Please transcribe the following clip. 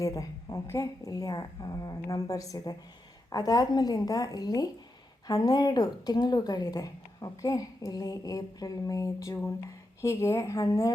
ಇದೆ. ಓಕೆ, ಇಲ್ಲಿ ನಂಬರ್ಸ್ ಇದೆ. ಅದಾದಮೇಲಿಂದ ಇಲ್ಲಿ 12 ತಿಂಗಳುಗಳಿದೆ. ಓಕೆ, ಇಲ್ಲಿ ಏಪ್ರಿಲ್, ಮೇ, ಜೂನ್ ಹೀಗೆ 12.